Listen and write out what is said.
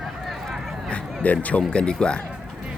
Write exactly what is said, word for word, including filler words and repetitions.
เดินชมกันดีกว่า